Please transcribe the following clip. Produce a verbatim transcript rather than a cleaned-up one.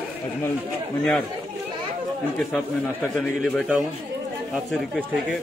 अजमल मनियार, उनके साथ मैं नाश्ता करने के लिए बैठा हूँ। आपसे रिक्वेस्ट है कि।